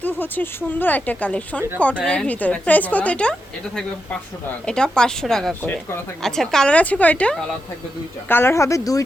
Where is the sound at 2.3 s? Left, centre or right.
Centre.